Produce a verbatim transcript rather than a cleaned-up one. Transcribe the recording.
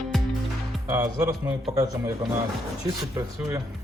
А зараз ми покажемо, як вона чистить, працює.